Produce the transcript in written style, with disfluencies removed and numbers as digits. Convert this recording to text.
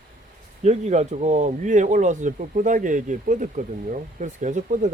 여기가 조금 위에 올라와서 좀 뻣뻣하게 이게 뻗었거든요. 그래서 계속 뻗어.